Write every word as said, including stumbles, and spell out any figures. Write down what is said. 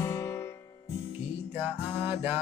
Kita ada.